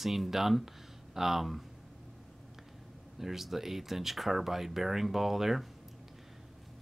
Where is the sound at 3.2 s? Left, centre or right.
Centre.